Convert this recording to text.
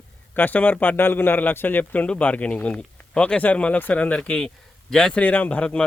Customer 14.5 లక్షలు చెప్తుండు, bargaining ఉంది. ఓకే సార్, మళ్ళొకసారి అందరికీ జై శ్రీరామ్, భరత్.